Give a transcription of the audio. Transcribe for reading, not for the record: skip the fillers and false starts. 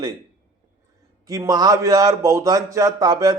की महाविहार बौद्धांच्या ताब्यात.